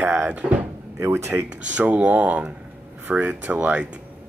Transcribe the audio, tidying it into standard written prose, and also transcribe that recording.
It would take so long for it to like